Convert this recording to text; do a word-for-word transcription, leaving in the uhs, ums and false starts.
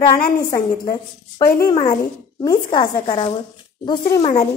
राण्यांनी सांगितलं. पहिली म्हणाली, मीच का असं करावं? दुसरी म्हणाली.